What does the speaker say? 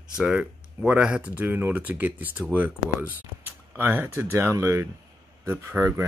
So what I had to do in order to get this to work was I had to download the program.